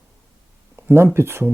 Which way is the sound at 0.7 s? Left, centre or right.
Right.